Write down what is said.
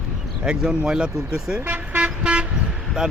একজন ময়লা তুলতেছে, তার।